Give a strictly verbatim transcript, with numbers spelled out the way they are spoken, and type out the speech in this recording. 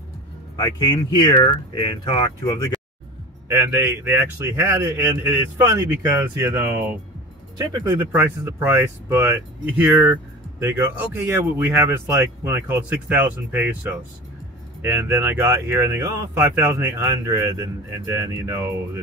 I came here and talked to of the guys, and they, they actually had it. And it's funny because, you know, typically the price is the price, but here they go, okay, yeah, we have it's like when I called six thousand pesos. And then I got here and they go, oh, five thousand eight hundred. And, and then, you know,